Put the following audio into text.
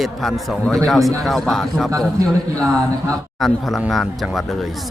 7,299 บาทครับผม การท่องเที่ยวและกีฬานะครับ อันพลังงานจังหวัดเลย